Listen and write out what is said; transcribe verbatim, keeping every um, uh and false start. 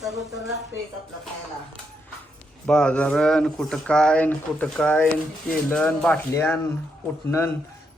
तर लागतोय आपला खायला. बाजारन कुठं काय न कुठं काय न, तेलन बाटल्यान उठणन.